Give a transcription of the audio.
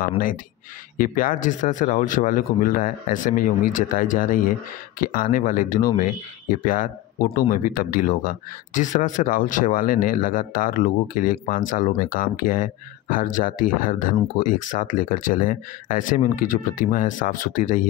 शुभकामनाएं दी। ये प्यार जिस तरह से राहुल शेवाले को मिल रहा है, ऐसे में ये उम्मीद जताई जा रही है कि आने वाले दिनों में ये प्यार वोटों में भी तब्दील होगा। जिस तरह से राहुल शेवाले ने लगातार लोगों के लिए 5 सालों में काम किया है, हर जाति हर धर्म को एक साथ लेकर चले हैं, ऐसे में उनकी जो प्रतिमा है साफ़ सुथरी रही।